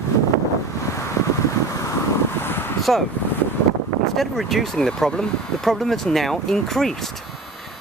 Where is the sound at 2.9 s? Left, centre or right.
Centre.